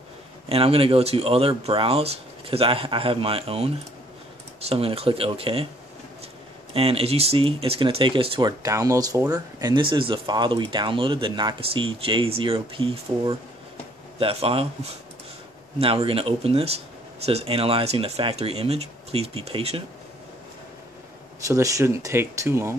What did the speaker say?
And I'm going to go to other browse because I have my own. So I'm going to click OK. And as you see, it's going to take us to our downloads folder. And this is the file that we downloaded, the Nakasi J0P4, that file. Now we're going to open this. It says analyzing the factory image. Please be patient. So this shouldn't take too long.